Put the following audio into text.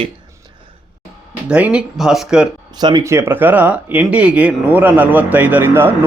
ದೈನಿಕ್ ಭಾಸ್ಕರ್ ಸಮೀಕ್ಷೆಯ ಪ್ರಕಾರ ಎನ್ಡಿಎಗೆ 145ರಿಂದ.